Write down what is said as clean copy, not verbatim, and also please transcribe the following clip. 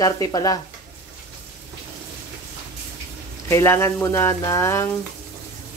Diskarte pala. Kailangan mo na ng